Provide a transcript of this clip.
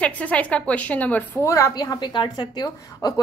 Exercise का question number 4 आप यहाँ पे काट सकते हो और।